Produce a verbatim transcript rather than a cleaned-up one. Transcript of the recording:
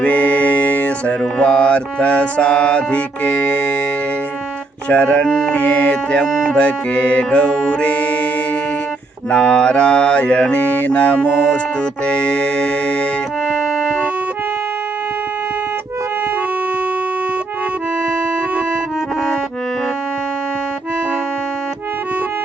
ಸರ್ವಾರ್ಥ ಸಾಧಿಕೆ ಶರಣ್ಯೇ ತ್ರ್ಯಂಬಕೆ Gauri Narayani ನಮೋಸ್ತುತೇ.